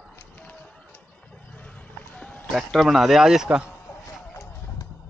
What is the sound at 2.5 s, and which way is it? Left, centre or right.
A man's voice, centre.